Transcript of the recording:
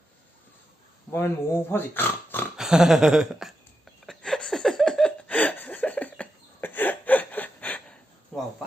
บ่แม่นหมูพ่อสิ เว้าไป